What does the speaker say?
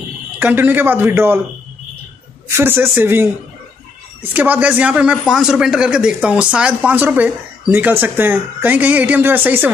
Continue के बाद withdrawal, फिर से सेविंग। इसके बाद गाइस यहाँ पे मैं 500 रुपये एंटर करके देखता हूँ, शायद 500 रुपये निकल सकते हैं। कहीं कहीं ATM जो है सही से।